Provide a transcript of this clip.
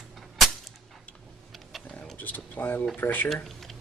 And we'll just apply a little pressure.